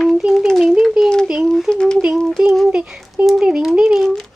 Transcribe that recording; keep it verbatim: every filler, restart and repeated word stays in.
Ding ding ding ding ding ding ding ding ding ding ding ding ding ding ding.